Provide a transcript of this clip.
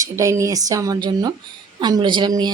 সেটাই নিয়ে এসছে আমার জন্য। আমি বলেছিলাম নিয়ে।